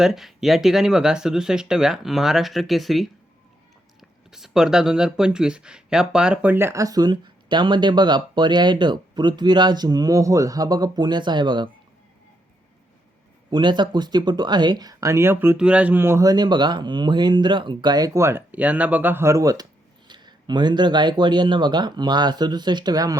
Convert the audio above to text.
तर या ठिकाणी बघा 67व्या महाराष्ट्र केसरी स्पर्धा 2025 या पार पडल्या असून त्यामध्ये बघा पर्याय ड पृथ्वीराज मोहोळ हा बघा पुण्याचा आहे बघा, पुण्याचा कुस्तीपटू आहे. आणि या पृथ्वीराज मोहोळने बघा महेंद्र गायकवाड यांना बघा हरवत, महेंद्र गायकवाड यांना बघा 67व्या.